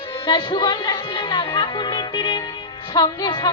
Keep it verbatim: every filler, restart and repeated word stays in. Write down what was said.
না সুবলরা ছিল রাধাকুণ্ডের তীরে, সঙ্গে।